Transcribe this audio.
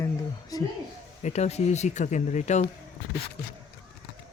কেন্দ্র, এটাও শিশু শিক্ষা কেন্দ্র, এটাও স্কুল।